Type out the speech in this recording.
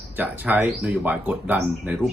จะใช้นโยบายกดดันในรูป